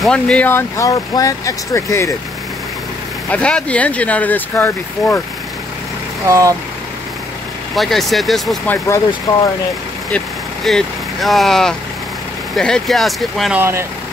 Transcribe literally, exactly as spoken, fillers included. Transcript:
One Neon power plant extricated. I've had the engine out of this car before. Um, like I said, this was my brother's car, and it, it, it, uh, the head gasket went on it.